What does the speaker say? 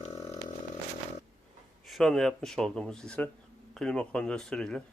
Şu anda yapmış olduğumuz ise klima kondansatörü ile.